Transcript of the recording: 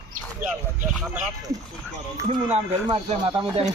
নাম ঢেল মারছে মাথা মধ্যে।